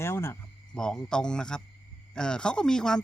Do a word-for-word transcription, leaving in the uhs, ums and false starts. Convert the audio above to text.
วนะบอกตรงนะครับ เออเขาก็มีความ